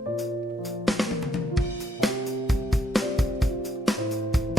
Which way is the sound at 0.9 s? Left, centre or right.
Centre.